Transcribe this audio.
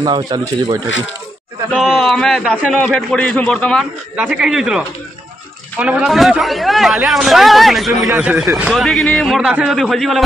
ଚାଲୁଛେ ଯେ ବୈଠକି। ତ ଆମେ ଦାସେ ନ ଭେଟ ପଡ଼ି ଯାଇଛୁଁ ବର୍ତ୍ତମାନ। ଦାସେ କାହିଁ ଯାଇଥିଲ? ଅନ୍ନପ୍ରସାଦ ଯାଇଛ? ମାଲିଆ ମାନେ ଲାଗି ପଡୁଛନ୍, ମୁଇଁ ଜାଣିଛେ। ଯଦି କିନି ମୋର୍ ଦାସେ ଯଦି ହଜିଗଲେ।